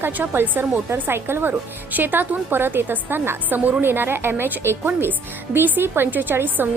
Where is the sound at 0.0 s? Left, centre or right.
Right.